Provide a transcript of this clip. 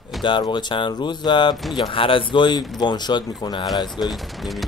در واقع چند روز و می‌گم هر از گاهی one shot می‌کنه، هر از گاهی.